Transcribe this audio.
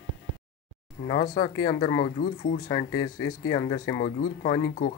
NASA के अंदर मौजूद फूड साइंटिस्ट इसके अंदर से मौजूद पानी को।